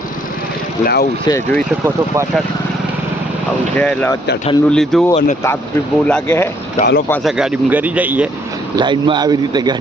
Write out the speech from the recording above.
એટલે આવું છે, જોઈ શકો છો પાછળ આવું છે. એટલે અત્યારે ઠંડુ લીધું અને તાપ બી બહુ લાગે છે. તો હાલો પાછા ગાડીમાં કરી જઈએ. લાઈનમાં આવી રીતે ગાડી.